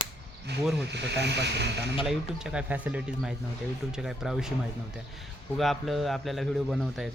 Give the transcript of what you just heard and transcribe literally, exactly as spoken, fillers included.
Bore होत होतं, timepass होत नव्हता आणि मला यूट्यूबच्या काय फॅसिलिटीज माहीत नव्हत्या, यूट्यूबच्या काय प्रायव्हसी माहीत नव्हत्या. उगा आपलं आपल्याला व्हिडिओ बनवता येत.